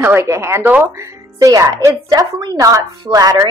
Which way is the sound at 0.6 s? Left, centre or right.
Centre.